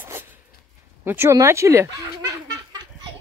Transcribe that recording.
Ну что, начали?